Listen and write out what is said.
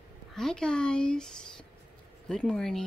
Hi guys. Good morning.